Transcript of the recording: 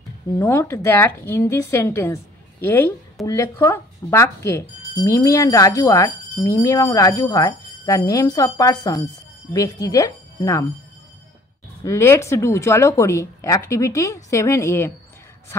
Note that in this sentence, এই উল্লেখ্য বাক্যে, Mimi and Raju are, Mimi এবং রাজু হয়, the names of persons, ব্যক্তিদের নাম। Let's do, চলো করি, অ্যাক্টিভিটি 7A।